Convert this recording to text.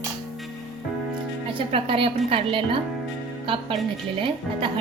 अशा प्रकारे आपण कारल्याला काप पाडून घेतलेले आहे. आता.